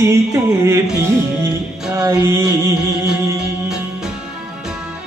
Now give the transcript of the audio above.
的悲哀。